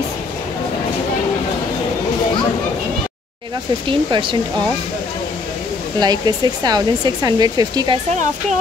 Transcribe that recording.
15% of, like 6,650 का। Sir, after.